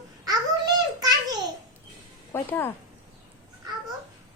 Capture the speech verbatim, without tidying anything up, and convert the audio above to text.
আবু মিম কাজে। কয়টা? আবু।